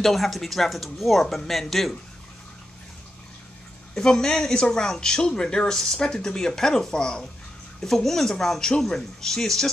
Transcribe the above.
Don't have to be drafted to war, but men do. If a man is around children, they are suspected to be a pedophile. If a woman's around children, she is just